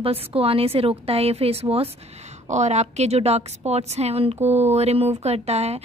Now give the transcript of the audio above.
Pimples को आने से रोकता है ये फेस वॉश, और आपके जो डार्क स्पॉट्स हैं उनको रिमूव करता है।